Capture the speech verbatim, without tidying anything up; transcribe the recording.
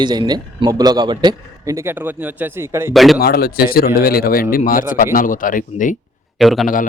అయింది మబ్బులో కాబట్టి. ఇండికేటర్ వచ్చి వచ్చేసి ఇక్కడ. బండి మోడల్ వచ్చేసి రెండు వేల ఇరవై అండి, మార్చి పద్నాలుగో తారీఖు ఉంది. ఎవరికన్నా కావాలంటే.